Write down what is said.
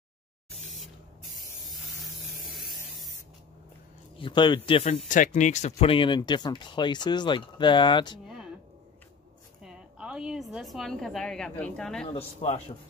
You can play with different techniques of putting it in different places like that. Yeah. Okay. I'll use this one because I already got paint on it. Another splash of